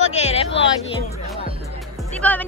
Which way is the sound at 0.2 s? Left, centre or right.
Left.